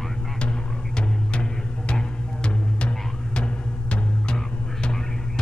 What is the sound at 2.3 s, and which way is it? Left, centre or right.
Music, left.